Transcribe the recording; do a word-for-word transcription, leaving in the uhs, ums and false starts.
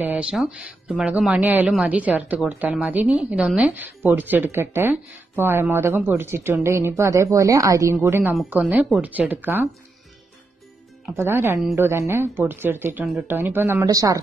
ലേശം കുരുമുളക് മണിയായാലും മതി, ചേർത്ത് കൊടുത്താൽ മതി. ഇനി ഇതൊന്ന് പൊടിച്ചെടുക്കട്ടെ. അപ്പോൾ അയമോദകം പൊടിച്ചിട്ടുണ്ട്. ഇനിയിപ്പോൾ അതേപോലെ അരിയും കൂടി നമുക്കൊന്ന് പൊടിച്ചെടുക്കാം. അപ്പോൾ അതാ രണ്ടും തന്നെ പൊടിച്ചെടുത്തിട്ടുണ്ട് കേട്ടോ. ഇനിയിപ്പോൾ നമ്മുടെ ശർക്കര